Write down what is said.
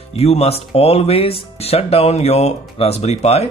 You must always shut down your Raspberry Pi.